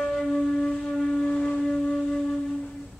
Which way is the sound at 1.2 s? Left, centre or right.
Left.